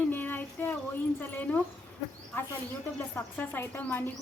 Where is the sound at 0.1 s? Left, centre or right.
Left.